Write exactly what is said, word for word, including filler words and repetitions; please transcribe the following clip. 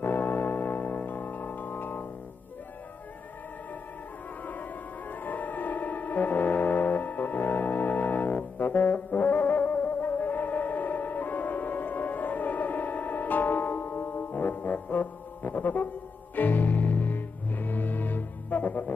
(no speech)